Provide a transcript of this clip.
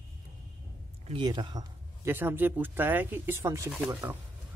ये रहा। जैसे हमसे पूछता है कि इस फंक्शन की बताओ।